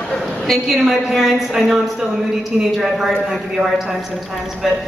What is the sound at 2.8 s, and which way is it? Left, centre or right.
Speech, centre.